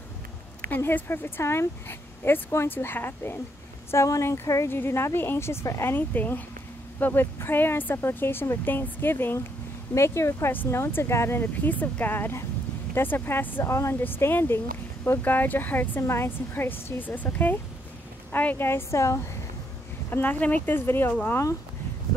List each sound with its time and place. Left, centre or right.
0.7 s a woman's voice: left
5.9 s a woman's voice: left
14.0 s speech: left
16.0 s a woman's voice: left
20.1 s speech: left